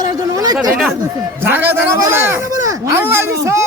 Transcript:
জায়গা দেনা বলে। আল্লাহ।